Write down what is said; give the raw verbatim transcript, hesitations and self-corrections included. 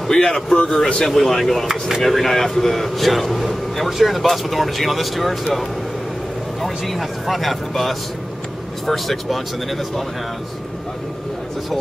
We had a burger assembly line going on this thing every night after the show. And we're sharing the bus with Norma Jean on this tour, so Norma Jean has the front half of the bus, his first six bunks, and then In This Moment has this whole